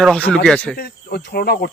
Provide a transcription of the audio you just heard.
রহস্য লুকিয়ে আছে। ও ছলনা করছে।